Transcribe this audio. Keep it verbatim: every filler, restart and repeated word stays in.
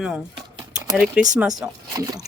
Ano? Merry Christmas. Oh.